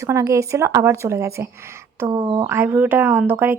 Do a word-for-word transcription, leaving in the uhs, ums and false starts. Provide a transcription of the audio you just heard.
কিছুক্ষণ আগে এসেছিলো, আবার চলে গেছে। তো আইভুঁড়োটা অন্ধকারে।